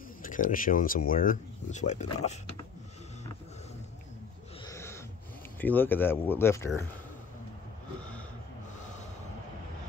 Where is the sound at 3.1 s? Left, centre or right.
Left.